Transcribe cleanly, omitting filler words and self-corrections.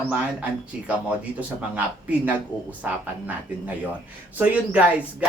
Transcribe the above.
Naman ang chika mo dito sa mga pinag-uusapan natin ngayon. So yun guys.